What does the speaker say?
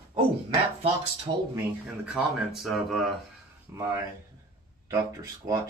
Oh, Matt Fox told me in the comments of my Dr. Squatch.